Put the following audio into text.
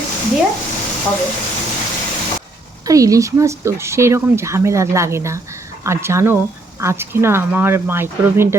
দিয়ে হবে। আর ইলিশ মাছ তো সেই রকম ঝামেলা লাগে না। আর জানো, আজকে না আমার মাইক্রোওভেনটা।